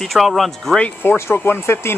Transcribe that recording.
Sea Trial runs great, 4-stroke 115.